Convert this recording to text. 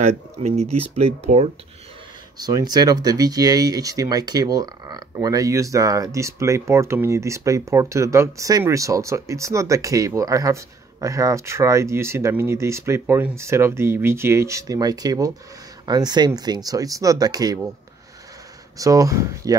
Mini DisplayPort. So instead of the VGA HDMI cable, when I use the DisplayPort to mini DisplayPort to the dock, same result. So it's not the cable. I have tried using the mini DisplayPort instead of the VGA HDMI cable, and same thing. So it's not the cable. So yeah.